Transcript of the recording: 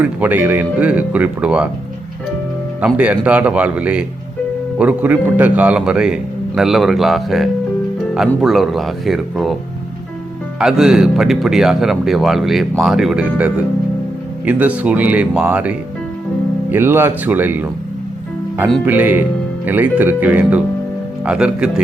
பூரிப்படைகிறேன் என்று குறிப்பிடுவார். நம்முடைய அன்றாட வாழ்விலே ஒரு குறிப்பிட்ட காலம் வரை நல்லவர்களாக, அன்புள்ளவர்களாக இருக்கிறோம். அது படிப்படியாக நம்முடைய வாழ்விலே மாறிவிடுகின்றது. இந்த சூழ்நிலை மாறி எல்லா சூழலிலும் அன்பிலே நிலைத்திருக்க வேண்டும். அதற்கு.